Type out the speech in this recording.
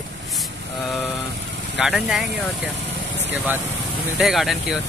Garden जाएंगे और क्या, इसके बाद तो मिलते हैं गार्डन की ओर।